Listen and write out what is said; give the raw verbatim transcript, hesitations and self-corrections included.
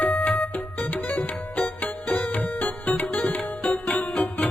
(no speech)